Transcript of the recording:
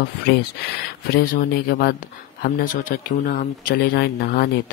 Fresh होने के बाद हमने सोचा क्यों ना हम चले जाएं नहाने।